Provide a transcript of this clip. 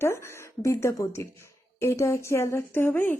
বিদ্যাপতির। এটা খেয়াল রাখতে হবে।